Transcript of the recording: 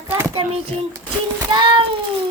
ก็จะมีชินจัง